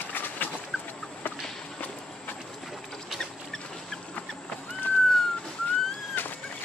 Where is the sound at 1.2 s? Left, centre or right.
Left.